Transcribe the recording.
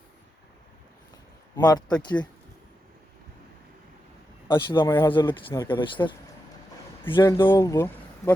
Mart'taki aşılamaya hazırlık için arkadaşlar. Güzel de oldu.